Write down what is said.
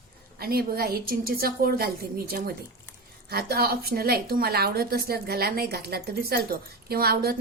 आणि हे बघा, हे चिंचेचा कोळ घालते मी याच्यामध्ये. हा तर ऑप्शनल आहे, तुम्हाला आवडत असल्यास घाला, नाही घातला तरी चालतो किंवा आवडत.